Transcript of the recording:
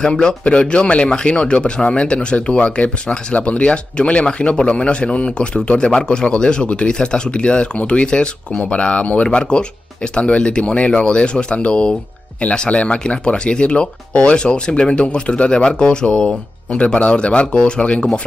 Ejemplo, pero yo me la imagino, yo personalmente, no sé tú a qué personaje se la pondrías, yo me la imagino por lo menos en un constructor de barcos o algo de eso, que utiliza estas utilidades, como tú dices, como para mover barcos, estando él de timonel o algo de eso, estando en la sala de máquinas, por así decirlo, o eso, simplemente un constructor de barcos o un reparador de barcos o alguien como